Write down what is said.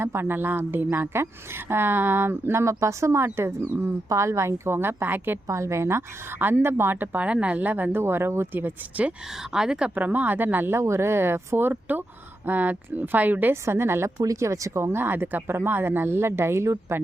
பண்ணலாம் அப்படின்னாக்க, நம்ம பசுமாட்டு பால் வாங்கிக்கோங்க, பேக்கெட் பால் வேணாம். அந்த மாட்டுப்பாலை நல்லா வந்து உர ஊற்றி வச்சுட்டு அதுக்கப்புறமா அதை நல்லா ஒரு 4 to 5 days வந்து நல்லா புளிக்க வச்சுக்கோங்க. அதுக்கப்புறமா அதை நல்லா டைலூட் பண்ணி.